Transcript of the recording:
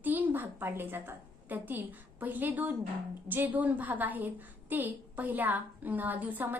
तीन भाग पाडले जातात. त्यातील पहिले जे दोन भाग आहेत ते पहिल्या दिवसामध्ये.